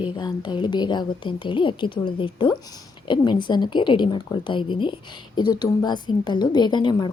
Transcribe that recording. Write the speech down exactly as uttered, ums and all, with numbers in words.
ಬೇಗ ಅಂತ ಹೇಳಿ, ಬೇಗ ಆಗುತ್ತೆ ಅಂತ ಹೇಳಿ ಅಕ್ಕಿ ತೊಳೆದಿಟ್ಟು ಈಗ ಮೆಣಸನ್ನಕ್ಕೆ ರೆಡಿ ಮಾಡ್ಕೊಳ್ತಾ ಇದ್ದೀನಿ. ಇದು ತುಂಬ ಸಿಂಪಲ್ಲು, ಬೇಗನೆ.